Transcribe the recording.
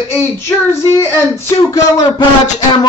A jersey and two-color patch emerald.